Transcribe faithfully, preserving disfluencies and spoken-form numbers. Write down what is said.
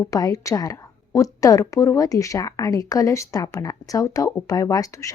उपाय चार, उत्तर पूर्व दिशा आणि कलश स्थापना. चौथा उपाय वास्तु.